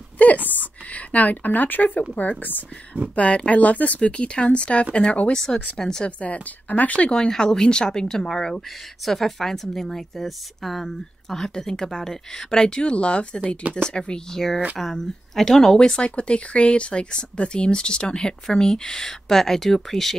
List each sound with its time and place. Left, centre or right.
0.2 s a sound: left
0.8 s speech: left
3.2 s speech: left
5.3 s a woman's voice: centre
6.0 s speech: left
7.1 s a woman's voice: centre
16.0 s a woman's voice: left; by 20.2 s centre